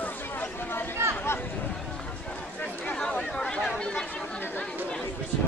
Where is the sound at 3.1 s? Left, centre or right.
Left.